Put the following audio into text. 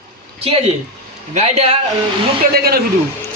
ঠিক আছে? গাড়িটা লুকটা দেখে না শুধু।